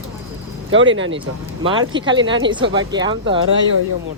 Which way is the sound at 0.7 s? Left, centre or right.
Right.